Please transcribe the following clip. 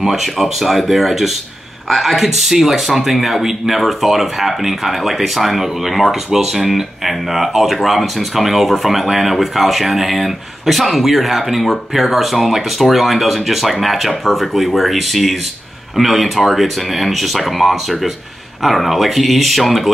Much upside there. I could see like something that we never thought of happening, kind of like they signed like Marcus Wilson and Aldrick Robinson's coming over from Atlanta with Kyle Shanahan. Like something weird happening where Pierre Garçon, like the storyline doesn't just like match up perfectly where he sees a million targets and it's just like a monster. Because I don't know, like he's shown the